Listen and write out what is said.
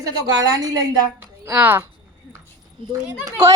کسے توں گالاں نہیں لیندا۔ آ۔ کوئی۔